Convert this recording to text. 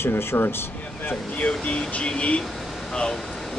Assurance. DODGE.